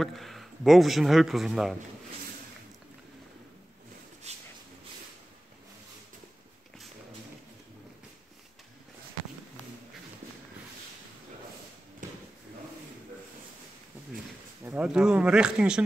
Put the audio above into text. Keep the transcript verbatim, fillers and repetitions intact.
Boven zijn heupen vandaan. Nou, duw hem richting zijn.